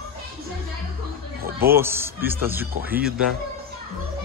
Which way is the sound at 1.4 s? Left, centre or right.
Right.